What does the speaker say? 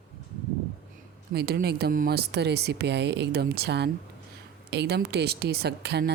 मैत्रिणी, एकदम मस्त रेसिपी आहे, एकदम छान, एकदम टेस्टी, सगळ्यांना.